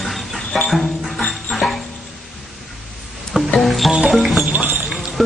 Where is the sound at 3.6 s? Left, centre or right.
Centre.